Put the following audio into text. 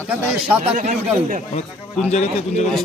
এখান থেকে 7-8 কিলোমিটার। মানে কোন জায়গা থেকে কোন জায়গায়?